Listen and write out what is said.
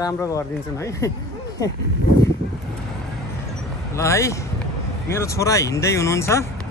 राम्रो गरिदिन्छन् है। ल है, मेरो छोरा हिँड्दै हुनुहुन्छ।